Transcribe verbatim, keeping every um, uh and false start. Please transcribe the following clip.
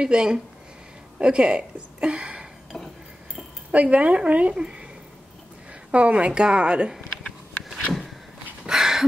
Everything. Okay. Like that, right? Oh my god.